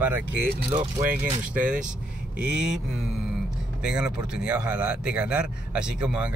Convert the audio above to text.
Para que lo jueguen ustedes y tengan la oportunidad, ojalá, de ganar, así como han